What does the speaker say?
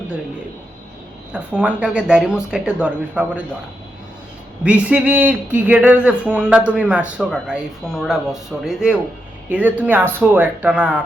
ধরে নিয়ে আইব। তার প্রমাণ কালকে দাড়ি মুছ কাটতে দরবেশ পাবরে ধরা। বিসিবি ক্রিকেটের যে ফোনটা তুমি মারছো কাকা, এই 15টা বছর এই যে তুমি আসো একটা না।